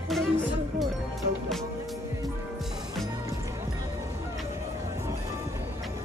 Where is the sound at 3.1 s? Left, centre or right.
Centre.